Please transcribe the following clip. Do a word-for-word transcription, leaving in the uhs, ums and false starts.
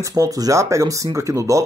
Pontos já, pegamos cinco aqui no dólar.